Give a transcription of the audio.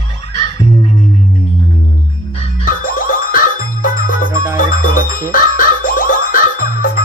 ওটা ডাইরেক্ট হচ্ছে।